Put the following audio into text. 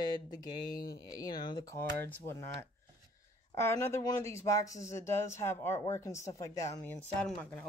The game, you know, the cards, whatnot. Another one of these boxes, it does have artwork and stuff like that on the inside. I'm not going to